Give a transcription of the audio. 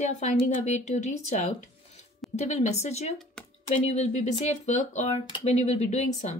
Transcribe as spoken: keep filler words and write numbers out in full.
They are finding a way to reach out. They will message you when you will be busy at work or when you will be doing something.